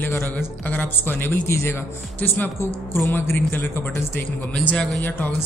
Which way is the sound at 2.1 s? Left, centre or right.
Left.